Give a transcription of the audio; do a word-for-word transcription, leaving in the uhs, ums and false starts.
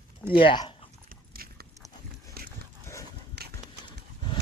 Yeah.